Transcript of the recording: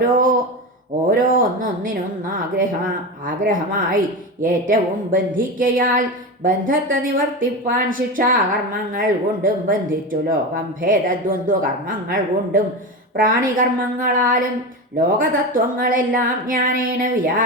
ഓരോന്നൊന്നിനൊന്നാഗ്രഹമായി ഏറ്റവും ബന്ധിക്കയാൽ ബന്ധത്തെ നിവർത്തിപ്പാൻ ശിക്ഷാകർമ്മങ്ങൾ കൊണ്ടും ബന്ധിച്ചു ലോകം ഭേദദ്വന്ദ്വകർമ്മങ്ങൾ കൊണ്ടും പ്രാണികർമ്മങ്ങളാലും ലോകതത്വങ്ങളെല്ലാം ജ്ഞാനേന.